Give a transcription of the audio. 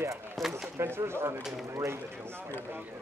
Yeah, fencers are great spearmen.